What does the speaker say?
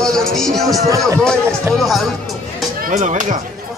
Todos los niños, todos los jóvenes, todos los adultos. Bueno, venga.